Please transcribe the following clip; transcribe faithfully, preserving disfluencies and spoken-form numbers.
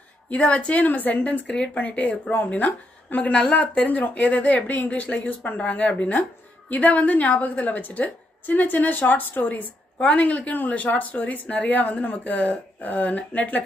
இதை வச்சே நம்ம சென்டென்ஸ் கிரியேட் பண்ணிகிட்டே இருக்கிறோம் அப்படின்னா நமக்கு நல்லா தெரிஞ்சிடும் எது எது எப்படி இங்கிலீஷில் யூஸ் பண்ணுறாங்க அப்படின்னு. இதை வந்து ஞாபகத்தில் வச்சுட்டு சின்ன சின்ன ஷார்ட் ஸ்டோரிஸ், குழந்தைங்களுக்குன்னு உள்ள ஷார்ட் ஸ்டோரிஸ் நிறையா வந்து நமக்கு நெட்டில்.